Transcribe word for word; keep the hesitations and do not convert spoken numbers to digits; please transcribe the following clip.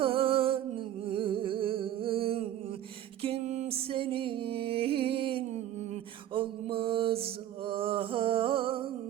Kimsenin olmaz.